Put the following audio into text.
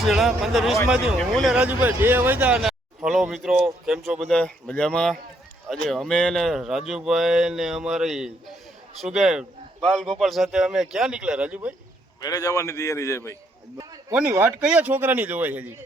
જણા 15-20 માંથી હું ને રાજુભાઈ બે વૈધા. અને હલો મિત્રો, કેમ છો બધા? મજામાં? આજે અમે ને રાજુભાઈ ને અમારી શું કે બાલ ગોપાલ સાથે અમે ક્યાં નીકળ્યા, રાજુભાઈ? મેળે જવાની તૈયારી છે ભાઈ. કોની વાટ, કયા છોકરાની જોવાય હજી?